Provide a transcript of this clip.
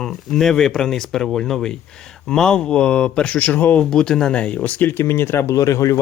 Не випраний з перволь, новий. Мав першочергово бути на неї, оскільки мені треба було регулювати.